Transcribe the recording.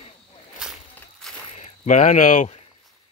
But I know.